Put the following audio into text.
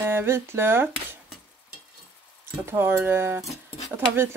Vitlök. Jag tar vitlök.